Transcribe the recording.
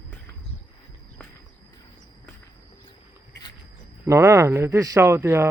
No na, lawv twb sau tias.